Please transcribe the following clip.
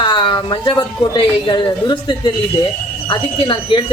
ಮಂಜರಾಬಾದ್ ಕೋಟೆ ಈಗ ದುರಸ್ತಿಯಲ್ಲಿ ಇದೆ. ಅದಕ್ಕೆ ನಾನು ಕೇಳ್ತಾ.